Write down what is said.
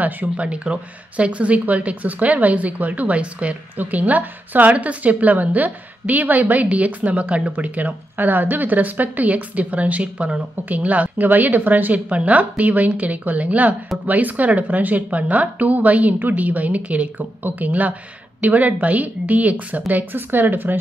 Assume பண்ணிக்கிறோம். So x is equal to x square, y is equal to y square. ஓகேங்களா? So அடுத்த ஸ்டெப்பில் வந்து dy by dx நம்ம கண்டுபிடிக்கணும். அதாவது with respect to x differentiate பண்ணணும். ஓகேங்களா? இங்கே ஒய்யை டிஃபரன்ஷியேட் பண்ணால் டிஒய்னு கிடைக்கும் இல்லைங்களா? ஒய் ஸ்கொயரை டிஃபரன்ஷியேட் பண்ணால் 2y into டிஒய்னு கிடைக்கும். ஓகேங்களா? Divided by dx, இந்த எக்ஸ் ஸ்கொயரை டிஃபரன்ஷியேட்.